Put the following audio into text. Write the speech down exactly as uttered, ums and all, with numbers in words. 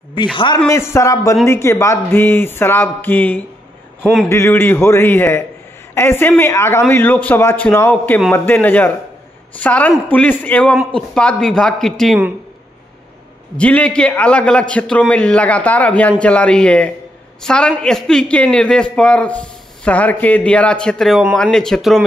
बिहार में शराबबंदी के बाद भी शराब की होम डिलीवरी हो रही है। ऐसे में आगामी लोकसभा चुनाव के मद्देनज़र सारण पुलिस एवं उत्पाद विभाग की टीम जिले के अलग अलग क्षेत्रों में लगातार अभियान चला रही है। सारण एसपी के निर्देश पर शहर के दियारा क्षेत्र एवं अन्य क्षेत्रों में।